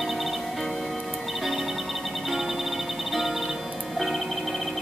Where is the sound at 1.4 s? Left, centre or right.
Centre.